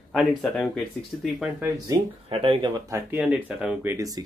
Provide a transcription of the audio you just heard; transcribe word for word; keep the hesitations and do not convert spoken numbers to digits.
and its atomic weight sixty-three point five. Zinc atomic number thirty and its atomic weight is